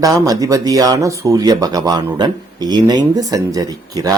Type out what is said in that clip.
அதிபதியான சூரிய பகவானுடன் இணைந்து சஞ்சரிக்கிறார்.